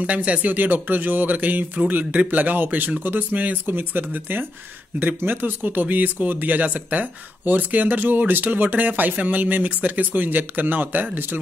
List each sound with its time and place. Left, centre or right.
0.0 s speech: right